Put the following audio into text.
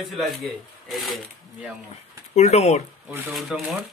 ছিল আজকে এই যে মিয়া মোড়, উল্টো মোড়, উল্টো উল্টো মোড়।